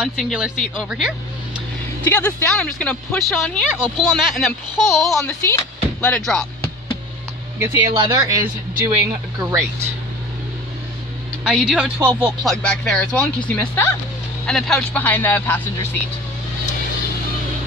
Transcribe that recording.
Singular seat over here. To get this down, I'm just gonna push on here, well, pull on that and then pull on the seat, let it drop. You can see leather is doing great. You do have a 12-volt plug back there as well, in case you missed that, and a pouch behind the passenger seat.